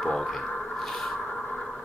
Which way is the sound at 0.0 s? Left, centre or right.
Centre.